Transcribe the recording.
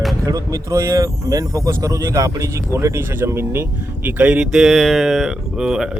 ખેડૂત મિત્રોએ main focus કરવું જોઈએ કે આપણી જે ક્વોલિટી છે જમીનની, એ કઈ રીતે.